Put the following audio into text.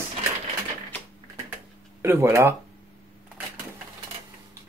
Le voilà.